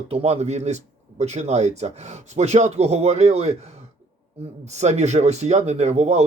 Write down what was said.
Туман війни починається. Спочатку говорили, самі ж росіяни нервували.